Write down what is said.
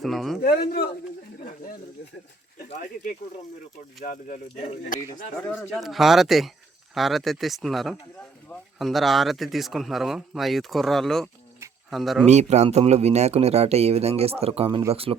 హారతి అయితే ఇస్తున్నారు. అందరు హారతి తీసుకుంటున్నారు మా యూత్ కుర్రాళ్ళు అందరూ. మీ ప్రాంతంలో వినాయకుని రాట ఏ విధంగా ఇస్తారో కామెంట్ బాక్స్లో.